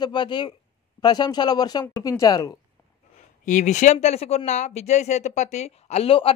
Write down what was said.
సేతుపతి ప్రశంసల వర్షం కురిపించారు. ఈ విషయం తెలుసుకున్న విజయ్ సేతుపతి అల్లు.